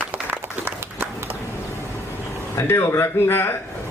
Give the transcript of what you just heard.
అంటే ఒక రకంగా.